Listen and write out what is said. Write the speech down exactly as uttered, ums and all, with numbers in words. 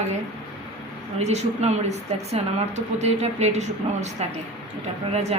লাগে। এই যে শুকনো মরিচ দেখছেন, আমার তো প্রতিটা প্লেটে শুকনো মরিচ থাকে, এটা আপনারা জানেন।